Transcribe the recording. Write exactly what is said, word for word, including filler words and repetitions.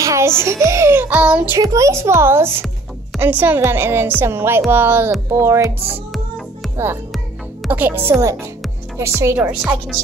Has um, turquoise walls on some of them, and then some white walls and boards. Ugh. Okay, so look, there's three doors. I can show.